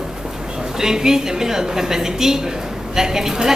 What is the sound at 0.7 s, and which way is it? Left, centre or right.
A woman's voice, centre.